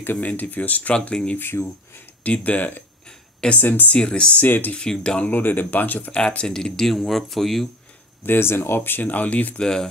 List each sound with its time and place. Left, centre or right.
0.0 s speech: left
1.5 s speech: left
2.2 s speech: left
3.1 s a sound: centre
3.5 s speech: left
3.9 s speech: centre
4.4 s speech: left
4.7 s speech: centre
5.3 s speech: left
6.1 s speech: centre
8.3 s speech: left
9.6 s speech: centre